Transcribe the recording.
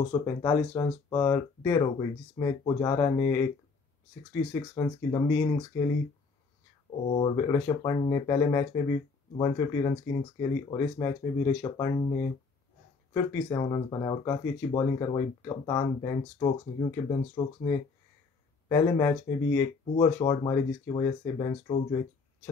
245 run पर ढेर हो गई, जिसमें पुजारा ने एक 66 रन की लंबी इनिंग्स खेली और ऋषभ पंत ने पहले मैच में भी 150 रन की इनिंग्स खेली और इस मैच में भी ऋषभ पंत ने 57 रन बनाए और काफ़ी अच्छी बॉलिंग करवाई कप्तान बेन स्टोक्स ने, क्योंकि बेन स्टोक्स ने पहले मैच में भी एक पुअर शॉट मारी जिसकी वजह से बेन स्टोक्स जो है।